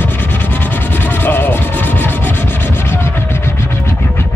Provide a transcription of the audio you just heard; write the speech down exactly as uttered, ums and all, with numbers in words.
Uh-oh.